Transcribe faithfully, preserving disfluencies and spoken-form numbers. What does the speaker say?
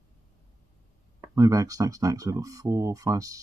Money bag, stack, stacks. We've got four, five,